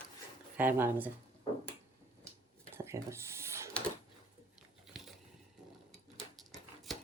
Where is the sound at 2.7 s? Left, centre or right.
Centre.